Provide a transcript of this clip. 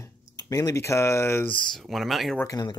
Mainly because when I'm out here working in the